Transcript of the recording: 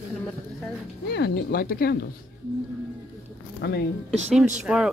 Yeah, like the candles. I mean, it seems far.